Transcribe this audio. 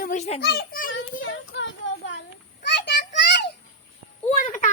বসে থাকবো। ও।